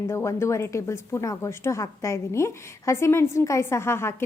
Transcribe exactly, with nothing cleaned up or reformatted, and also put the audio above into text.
ಒಂದು ಒಂದೂವರೆ table spoon ಆಗೋಷ್ಟು ಹಾಕ್ತಾ ಇದ್ದೀನಿ. ಹಸಿಮೆಣಸಿನ್ಕಾಯಿ ಸಹ ಹಾಕಿ.